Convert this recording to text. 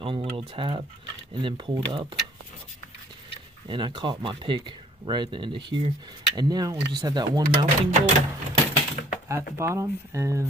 On the little tab and then pulled up, and I caught my pick right at the end of here. And now we just have that one mounting bolt at the bottom, and